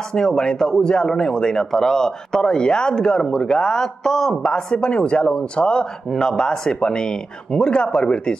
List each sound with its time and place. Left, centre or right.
0.1 s speech: centre